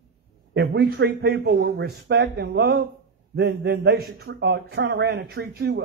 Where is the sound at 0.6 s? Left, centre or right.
Right.